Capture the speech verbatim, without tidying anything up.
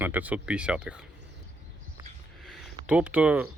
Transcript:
На п'ятсот п'ятдесятих. Тобто.